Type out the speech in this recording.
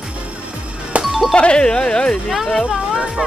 เฮ้ยเฮ้ยเฮ้ยมี curve.